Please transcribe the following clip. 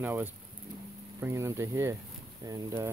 I was bringing them to here, and